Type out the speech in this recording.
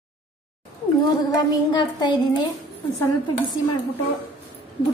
100 gram ಹಿಂಗೆ ಹಾಕ್ತಾ ಇದ್ದೀನಿ. ಒಂದು ಸ್ವಲ್ಪ ಬಿಸಿ ಮಾಡಿಬಿಟ್ಟು.